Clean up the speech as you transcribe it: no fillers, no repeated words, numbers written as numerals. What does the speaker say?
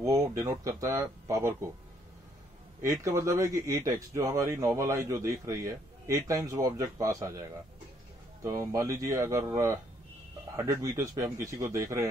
वो डिनोट करता है पावर को। 8 का मतलब है कि 8x जो हमारी नॉर्मल आई जो देख रही है, 8 टाइम्स वो ऑब्जेक्ट पास आ जाएगा। तो मान लीजिए अगर 100 मीटर्स पे हम किसी को देख रहे हैं।